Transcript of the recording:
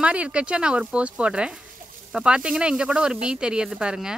மாதிரி இருக்கச்சா நான் ஒரு போஸ்ட் போடுறேன். இப்போ பார்த்தீங்கன்னா இங்கே கூட ஒரு பீ தெரியுது பாருங்க.